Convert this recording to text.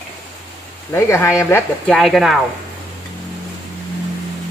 Lấy ra hai em led đẹp trai cái nào.